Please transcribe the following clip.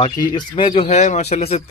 बाकी इसमें जो है माशाल्लाह से।